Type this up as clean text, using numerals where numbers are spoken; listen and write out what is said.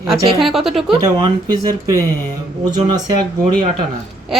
আচ্ছা, এখানে কতটুকু? এটা ওয়ান পিসের ওজন আছে 1 ভরি 8 আনা।